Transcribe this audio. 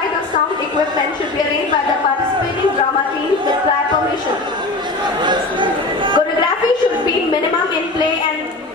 Of sound equipment should be arranged by the participating drama teams with prior permission. Choreography should be minimum in play and